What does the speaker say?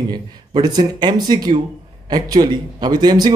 है, but it's an MCQ actually. अभी तो MCQ।